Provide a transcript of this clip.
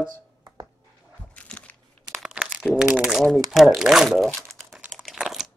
Getting Andy Pettitte rainbow.